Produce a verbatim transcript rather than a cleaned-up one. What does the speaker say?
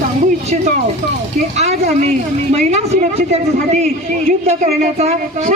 सांगू इच्छितो की आज आम्ही महिला सुरक्षिततेसाठी युद्ध करण्याचा.